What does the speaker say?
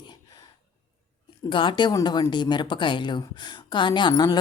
ఘాటే ఉండవండి మిరపకాయలు, కానీ అన్నంలో.